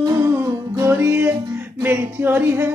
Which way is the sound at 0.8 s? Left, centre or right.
Right.